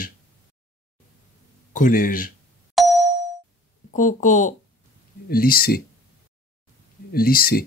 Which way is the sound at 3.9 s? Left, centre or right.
Left.